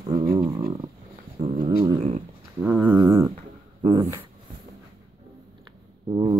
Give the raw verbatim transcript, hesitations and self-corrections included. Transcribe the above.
Mm.